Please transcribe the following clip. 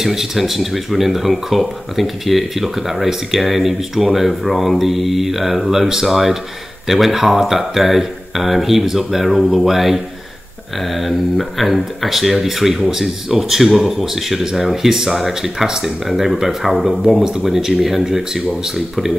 Too much attention to his run in the Hunt Cup. I think if you look at that race again, he was drawn over on the low side. They went hard that day. He was up there all the way. And actually only three horses, or two other horses, should I say, on his side actually passed him, and they were both held up. One was the winner, Jimi Hendrix, who obviously put in a